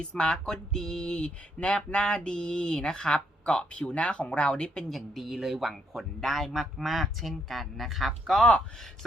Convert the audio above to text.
มาร์กก็ดี แนบหน้าดีนะครับ เกาะผิวหน้าของเราได้เป็นอย่างดีเลยหวังผลได้มาก ๆ เช่นกันนะครับ ก็